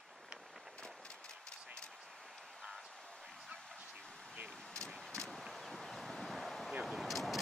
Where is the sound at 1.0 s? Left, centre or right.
Centre.